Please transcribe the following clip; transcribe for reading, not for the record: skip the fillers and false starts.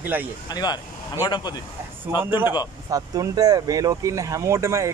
අකිල අයියේ. අනිවාර්යෙන්. හැමෝටම පොදුයි. සුවඳ සත්තුන්ට පවා. සත්තුන්ට මේ ලෝකේ ඉන්න හැමෝටම.